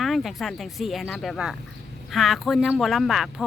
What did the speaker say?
งจังซั่นจังซี่หั้นนะแบบว่า หาคนยังบ่ลำบากพ